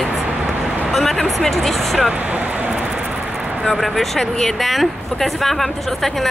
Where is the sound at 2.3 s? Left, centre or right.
Right.